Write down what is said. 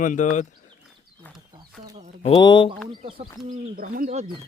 म्हणतात हो. पाऊण तासात ब्राह्मण देवात गेलो.